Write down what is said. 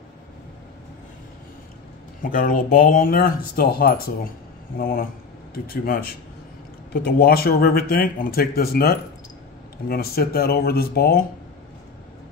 I got a little ball on there. It's still hot, so I don't want to do too much. Put the washer over everything. I'm gonna take this nut. I'm gonna sit that over this ball.